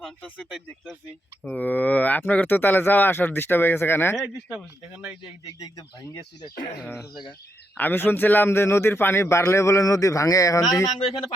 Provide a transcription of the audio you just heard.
ভাঙতেছে তাই দেখতেছি। ও, আপনাদের তো তাহলে যাওয়া আসার ডিস্টার্ব হয়ে গেছে কেন? হ্যাঁ, ডিস্টার্ব হয়েছে। দেখেন না, এই যে এই যে ভাঙ্গে চুরে শেষ হয়ে গেছে জায়গা। আমি শুনছিলাম যে নদীর পানি বাড়লে বলে নদী ভাঙে, এখন দেখি। না, না, এখানে।